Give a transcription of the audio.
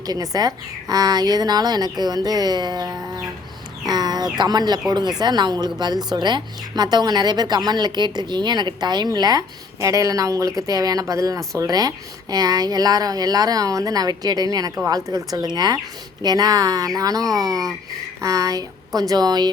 பண்ணிக்கோங்க சார். எதுனாலும் எனக்கு வந்து கமெண்டில் போடுங்க சார், நான் உங்களுக்கு பதில் சொல்கிறேன். மற்றவங்க நிறைய பேர் கமெண்டில் கேட்டிருக்கீங்க, எனக்கு டைமில் இடையில நான் உங்களுக்கு தேவையான பதிலை நான் சொல்கிறேன். எல்லோரும் வந்து நான் வெற்றி அடையணும்னு எனக்கு வாழ்த்துக்கள் சொல்லுங்கள். ஏன்னா நானும் கொஞ்சம்.